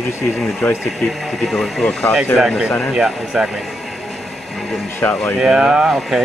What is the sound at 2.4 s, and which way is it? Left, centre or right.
Speech, centre.